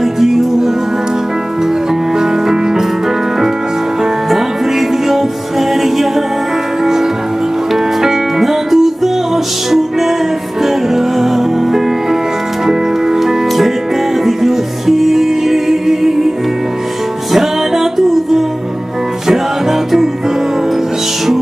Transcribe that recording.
Να βρει δυο χέρια να του δώσουν φτερά και τα δυο χείλη για να του δώσουν.